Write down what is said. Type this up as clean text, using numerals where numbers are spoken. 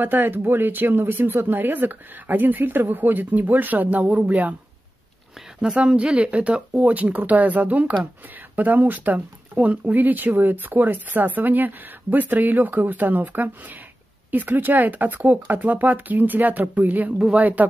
Хватает более чем на 800 нарезок, один фильтр выходит не больше 1 рубля. На самом деле это очень крутая задумка, потому что он увеличивает скорость всасывания, быстрая и легкая установка, исключает отскок от лопатки вентилятора пыли. Бывает такое.